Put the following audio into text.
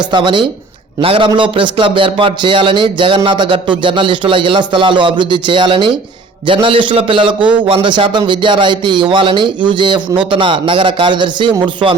చేస్తామని, నగరంలో press club ఏర్పాటు చేయాలని, జగన్నాథగట్టు జర్నలిస్టుల ఇళ్ల స్థలాలు అభివృద్ధి చేయాలని, జర్నలిస్టుల పిల్లలకు 100% విద్యా రాయితీ ఇవ్వాలని యూజేఎఫ్ నూతన నగర కార్యదర్శి మునుస్వామి.